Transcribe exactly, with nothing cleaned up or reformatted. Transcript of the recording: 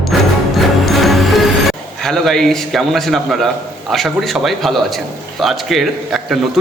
Hello guys, কেমন আছেন আপনারা? আশা করি সবাই ভালো আছেন। আজকের একটা নতুন।